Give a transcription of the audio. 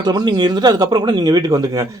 மட்டும் நீங்கள் இருந்துட்டு அதுக்கப்புறம் கூட நீங்கள் வீட்டுக்கு வந்துக்குங்க.